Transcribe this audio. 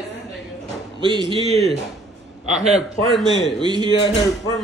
We here at her apartment. We here at her apartment.